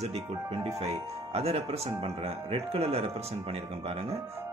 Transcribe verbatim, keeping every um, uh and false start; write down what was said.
Equal twenty five. அதை represent பண்ணுறேன். Red கலரில் ரெப்ரசன்ட் பண்ணியிருக்கேன் பாருங்கள்.